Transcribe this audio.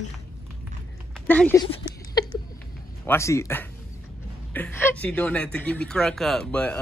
Why she doing that to get me crack up? But.